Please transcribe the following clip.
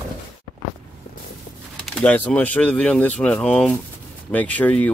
Guys, I'm going to show you the video on this one at home. Make sure you